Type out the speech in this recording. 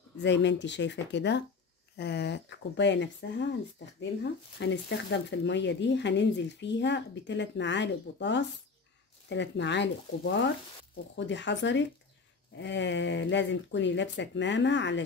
زي ما انت شايفة كده. الكوباية نفسها هنستخدمها، هنستخدم في المية دي، هننزل فيها ب3 معالق بوتاص، 3 معالق كبار. وخدي حذرك، لازم تكوني لابسة كمامة. على.